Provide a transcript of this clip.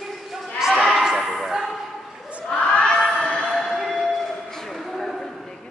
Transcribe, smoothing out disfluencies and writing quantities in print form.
Statues everywhere. Is your apartment big?